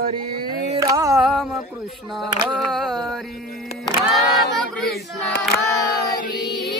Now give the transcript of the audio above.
Hari Ram Krishna Hari. Ram Krishna Hari.